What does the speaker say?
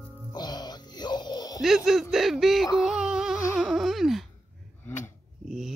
Oh, yo. This is the big one. Yeah.